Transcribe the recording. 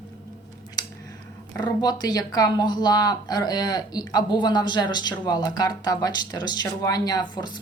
Роботи, яка могла, або вона вже розчарувала. Карта, бачите, розчарування, форс.